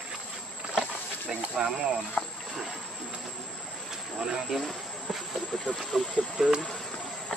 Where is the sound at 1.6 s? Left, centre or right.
Right.